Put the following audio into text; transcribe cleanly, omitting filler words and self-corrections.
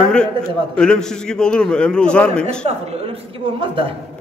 Ömrü ölümsüz gibi olur mu? Ömrü uzar mıymış? Estağfurullah, ölümsüz gibi olmaz da.